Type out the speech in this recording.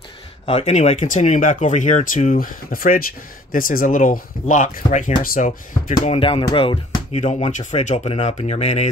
Anyway, continuing back over here to the fridge, this is a little lock right here. So if you're going down the road, you don't want your fridge opening up and your mayonnaise.